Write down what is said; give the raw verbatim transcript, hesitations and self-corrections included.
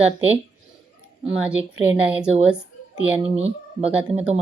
जाते. माझी एक फ्रेंड आहे जवळच, ती आणि मी. बघा तुम्ही तुम्हाला.